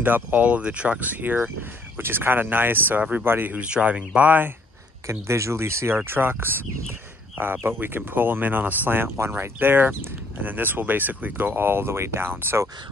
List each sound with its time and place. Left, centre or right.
0.0 s speech: right
3.5 s speech: right
5.2 s speech: right
6.9 s a sound: right
7.6 s speech: right